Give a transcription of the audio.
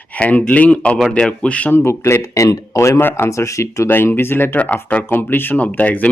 Handing over their question booklet and OMR answer sheet to the invigilator after completion of the examination.